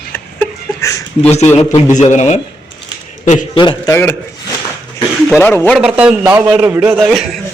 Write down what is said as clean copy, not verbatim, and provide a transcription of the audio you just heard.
ದೋಸ್ತ ಏನೋ ಫುಲ್ ಬಿಸಿ ಅದ ನಾವ. ಏ ಹೇಳ ತಗಡ ಪೊಲಾಡ ಓಡ್ ಬರ್ತಾವ ನಾವು ಮಾಡ್ರಿ ವಿಡಿಯೋದಾಗ.